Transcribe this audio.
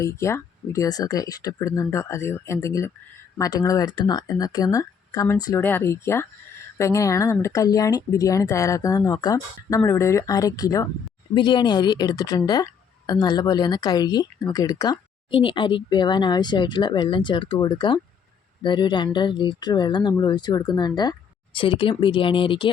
അറിയിക്കുക. വീഡിയോസൊക്കെ ഇഷ്ടപ്പെടുന്നുണ്ടോ അതെയോ എന്തെങ്കിലും മാറ്റങ്ങൾ വരുത്തണോ എന്നൊക്കെ ഒന്ന് കമൻസിലൂടെ അറിയിക്കുക. അപ്പോൾ എങ്ങനെയാണ് നമ്മുടെ കല്യാണി ബിരിയാണി തയ്യാറാക്കുന്നത് നോക്കാം. നമ്മളിവിടെ ഒരു 1/2 കിലോ ബിരിയാണി അരി എടുത്തിട്ടുണ്ട്. അത് നല്ലപോലെ ഒന്ന് കഴുകി നമുക്ക് എടുക്കാം. ഇനി അരി വേവാൻ ആവശ്യമായിട്ടുള്ള വെള്ളം ചേർത്ത് കൊടുക്കാം. അതൊരു 2.5 ലിറ്റർ വെള്ളം നമ്മൾ ഒഴിച്ചു കൊടുക്കുന്നുണ്ട്. ശരിക്കും ബിരിയാണി അരിക്ക്